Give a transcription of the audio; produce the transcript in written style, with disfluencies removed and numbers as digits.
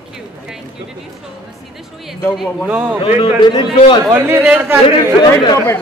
Thank you. Thank you. Did you see the show yesterday? No, they didn't show us. Only red carpet. Red carpet.